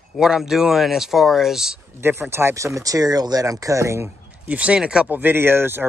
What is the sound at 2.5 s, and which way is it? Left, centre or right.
Speech, right.